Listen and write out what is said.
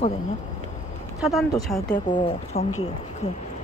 거든요. 차단도 잘 되고 전기.